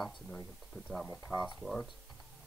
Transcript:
And now you have to put down my password.